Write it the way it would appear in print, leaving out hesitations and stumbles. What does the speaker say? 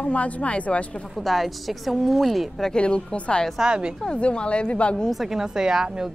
Arrumado demais, eu acho, pra faculdade. Tinha que ser um mule pra aquele look com saia, sabe? Fazer uma leve bagunça aqui na C&A, meu